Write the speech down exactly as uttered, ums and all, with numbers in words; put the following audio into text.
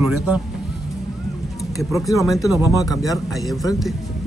Glorieta, que próximamente nos vamos a cambiar ahí enfrente.